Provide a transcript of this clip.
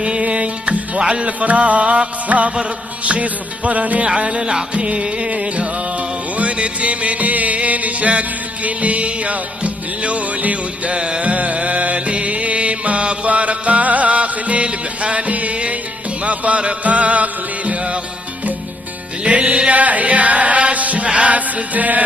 وعلى الفراق صبر شي صبرني على العقيلة. ونتي منين جاك حكي ليا لولي وتالي، ما فرقاق للبحالي ما فرقاق لله. لله يا شمعة.